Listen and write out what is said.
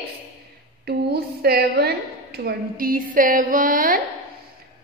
2 7 27.